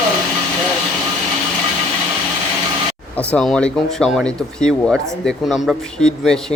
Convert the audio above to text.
আসসালামু আলাইকুম সম্মানিত ভিউয়ার্স, দেখুন আমরা ফিড মেশিন।